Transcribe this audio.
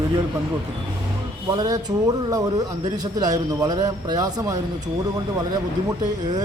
വീഡിയോയിൽ പങ്കുവെക്കുന്നത്. വളരെ ചൂടുള്ള ഒരു അന്തരീക്ഷത്തിലായിരുന്നു, വളരെ പ്രയാസമായിരുന്നു. ചൂട് കൊണ്ട് വളരെ ബുദ്ധിമുട്ട്.